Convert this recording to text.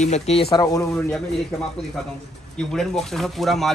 लगती है, ये सारा ऑल ओवर इंडिया में। ये देखिए मैं आपको दिखाता हूँ, ये वुडन बॉक्सेस में पूरा माल।